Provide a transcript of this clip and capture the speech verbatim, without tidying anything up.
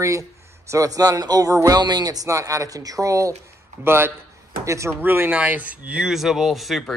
So it's not an overwhelming, it's not out of control, but it's a really nice, usable super.